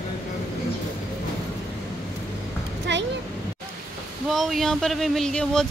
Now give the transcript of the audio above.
सही है। वो यहाँ पर भी मिल गया बहुत।